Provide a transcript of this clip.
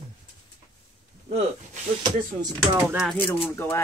Look, this one's sprawled out. He don't want to go out.